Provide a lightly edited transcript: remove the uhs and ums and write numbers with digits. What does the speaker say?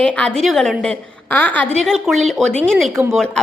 അതിരുകളുണ്ട്. ആ അതിരുകൾക്കുള്ളിൽ ഒതുങ്ങി നിൽക്കുമ്പോൾ.